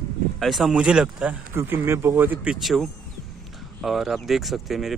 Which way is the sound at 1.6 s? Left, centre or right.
Right.